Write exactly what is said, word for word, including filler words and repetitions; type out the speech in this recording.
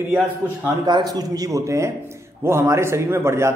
कुछ हानिकारक सूक्ष्म जीव होते हैं वो हमारे शरीर में बढ़ जाते।